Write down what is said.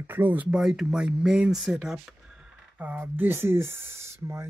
Close by to my main setup. This is my